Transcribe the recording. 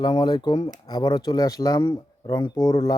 আসসালামু আলাইকুম, আবারও চলে আসলাম রংপুর।